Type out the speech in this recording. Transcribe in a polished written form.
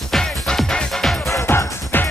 (no speech)